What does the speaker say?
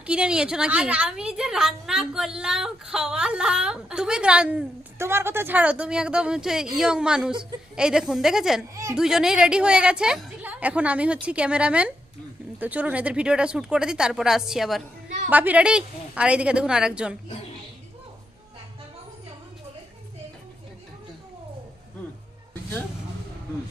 কিনে নিয়েছো নাকি? আর আমি যে রান্না করলাম, খাওয়ালাম। তুমি তোমার কথা ছাড়ো, তুমি একদম হচ্ছে ইয়ং মানুষ। এই দেখুন, দেখেছেন, দুজনেই রেডি হয়ে গেছে। এখন আমি হচ্ছি ক্যামেরাম্যান। তো চলুন এদের ভিডিওটা শুট করে দিই, তারপর আসছি আবার। বাপি রেডি? আর এইদিকে দেখুন আরেকজন।